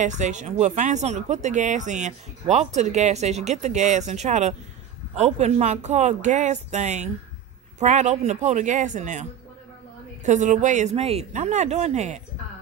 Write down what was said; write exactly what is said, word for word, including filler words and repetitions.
Station. Well, find something to put the gas in, walk to the gas station, get the gas, and try to open my car gas thing, pry it open to pour the gas in there because of the way it's made. I'm not doing that.